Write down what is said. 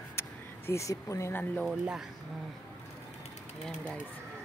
Sisipunin ng lola. Ayan guys.